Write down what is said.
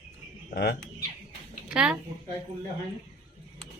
হ্যাঁ। কা? করলে হয় না।